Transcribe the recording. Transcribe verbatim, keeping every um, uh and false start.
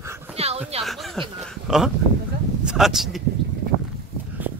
그냥 언니 안 보는 게 나아. 어? 사진이.